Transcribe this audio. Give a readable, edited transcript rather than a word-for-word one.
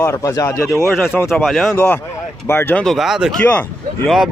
Ó, rapaziada, dia de hoje nós estamos trabalhando, ó, bardeando o gado aqui, ó. E ó,